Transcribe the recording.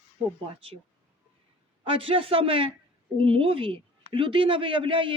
Побачив. Адже саме у мові людина виявляє.